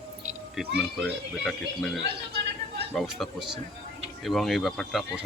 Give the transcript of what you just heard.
Treatment করে better ট্রিটমেন্টের ব্যবস্থা করছে এবং এই ব্যাপারটা।